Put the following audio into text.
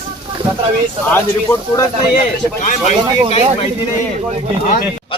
17, 20. आज रिपोर्ट कुठंच नाहीये, काय माहिती, काहीच माहिती नाहीये.